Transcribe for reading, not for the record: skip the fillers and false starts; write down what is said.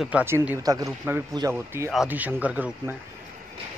प्राचीन देवता के रूप में भी पूजा होती है, आदि शंकर के रूप में।